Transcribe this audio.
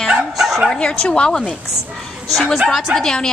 Short hair Chihuahua mix. She was brought to the Downey.